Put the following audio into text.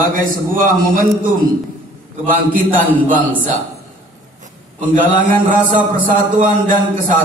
Sebagai sebuah momentum kebangkitan bangsa, penggalangan rasa persatuan dan kesatuan.